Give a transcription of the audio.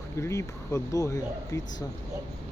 Хліб, хот-доги, піца.